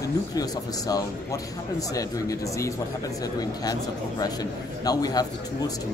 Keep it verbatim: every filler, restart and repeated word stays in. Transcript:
The nucleus of a cell, what happens there during a disease, what happens there during cancer progression. Now we have the tools to